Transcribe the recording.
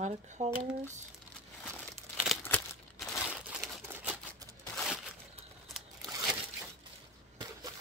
Lot of colors.